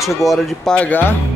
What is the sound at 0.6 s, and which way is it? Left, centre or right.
Speech, left.